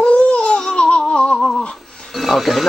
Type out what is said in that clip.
Okay,